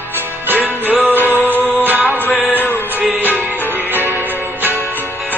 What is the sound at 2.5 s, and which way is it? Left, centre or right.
Music, left.